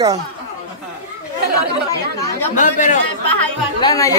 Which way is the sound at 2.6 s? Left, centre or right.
Left.